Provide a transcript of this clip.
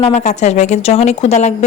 আমার কাছে আসবে, কিন্তু যখনই ক্ষুধা লাগবে।